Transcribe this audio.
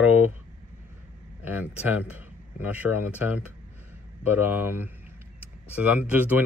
Auto and temp. I'm not sure on the temp, but since I'm just doing